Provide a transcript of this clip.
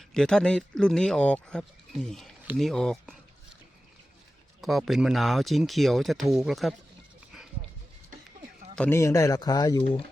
เดี๋ยวถ้าในรุ่นนี้ออกครับ นี่รุ่นนี้ออก ก็เป็นมะนาวชิ้นเขียวจะถูกแล้วครับ ตอนนี้ยังได้ราคาอยู่